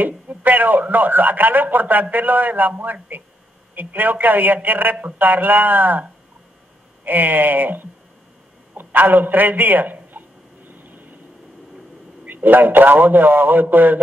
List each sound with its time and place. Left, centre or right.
0.0 s speech: right
7.1 s a man's voice: right
10.7 s vehicle: right
12.3 s speech: right